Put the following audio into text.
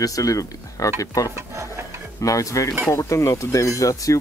Just a little bit. Okay, perfect. Now it's very important not to damage that seal.